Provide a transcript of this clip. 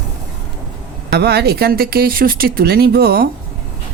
আবার এখান থেকে সুচটি তুলে নিব।